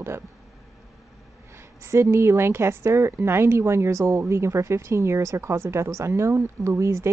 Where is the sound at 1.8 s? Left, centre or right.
Right.